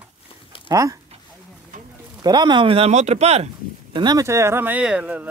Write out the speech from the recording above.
¿Ah? Espérame, homie, me voy a trepar. Teneme, chay, agarrame ahí.